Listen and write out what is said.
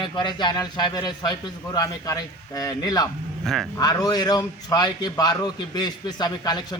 করে যে আইনাল সাহেবের এই 6 পিস গরু আমি নিলাম, হ্যাঁ। আরো এরকম 6 কি 12 কি 20 পিস আমি কালেকশন।